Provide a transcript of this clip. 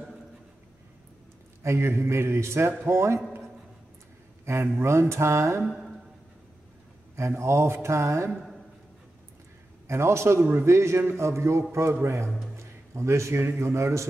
and your humidity set point and run time and off time, and also the revision of your program. On this unit, you'll notice